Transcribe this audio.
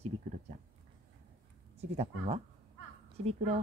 ちびくろちゃん。ちびたくんは？ちびくろ。